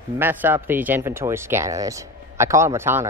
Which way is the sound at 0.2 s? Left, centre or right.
Centre.